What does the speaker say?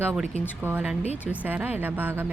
ఉడికించుకోవాలండి. చూసారా, ఇలా బాగా.